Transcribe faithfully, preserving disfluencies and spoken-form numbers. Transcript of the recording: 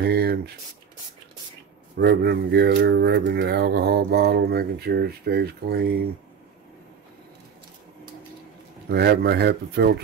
Hands, rubbing them together, rubbing the alcohol bottle, making sure it stays clean. I have my HEPA filter.